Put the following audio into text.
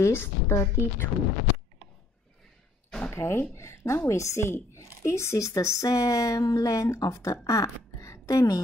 Is 32. Okay, now we see this is the same length of the arc. That means